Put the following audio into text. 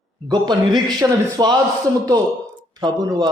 గొప్ప నిరీక్షణ విశ్వాసముతో ప్రభును.